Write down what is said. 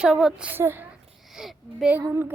সব হচ্ছে বেগুন।